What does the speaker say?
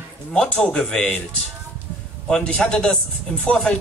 Motto gewählt. Und ich hatte das im Vorfeld